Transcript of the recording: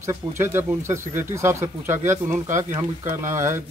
से पूछे, जब उनसे सेक्रेटरी साहब से पूछा गया तो उन्होंने कहा कि हम का नाम है।